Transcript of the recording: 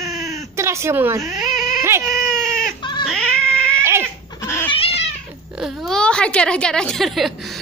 Keras omongan. Hei. Oh, hajar, hajar, hajar.